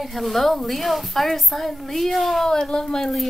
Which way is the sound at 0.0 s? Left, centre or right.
Centre.